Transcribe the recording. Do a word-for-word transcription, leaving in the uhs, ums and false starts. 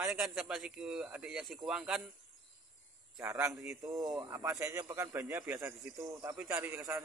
Kemarin kan sama si adiknya si Kuang kan jarang di situ. Apa saja kan banyak biasa di situ, tapi cari ke sana.